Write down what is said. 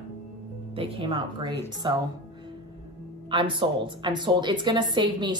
They came out great, so I'm sold. I'm sold. It's gonna save me